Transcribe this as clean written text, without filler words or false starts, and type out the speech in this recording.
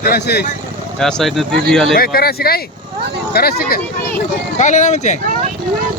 या साईडनं ती बी आले. काय करायची, काय करायची, काय काले ना म्हणते.